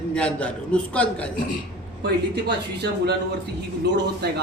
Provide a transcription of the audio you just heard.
ज्ञान झालं, नुकसान काय झालं? पहिली ते पाचवीच्या मुलांवरती ही लोड होत नाही का?